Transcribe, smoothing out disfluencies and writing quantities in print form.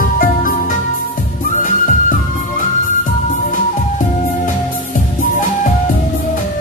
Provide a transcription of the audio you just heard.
(no speech)